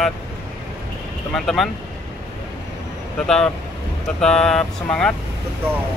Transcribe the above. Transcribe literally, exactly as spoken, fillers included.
Teman-teman, tetap tetap semangat. Betul.